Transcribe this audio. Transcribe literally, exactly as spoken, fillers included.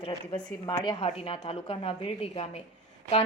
દિવસે માળિયા હાટીના તાલુકાના ભીલડી ગામે.